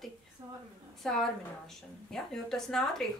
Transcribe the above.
Sārmināšana. Ja? Jo tas nātrija.